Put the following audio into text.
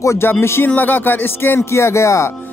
को जब मशीन लगाकर स्कैन किया गया।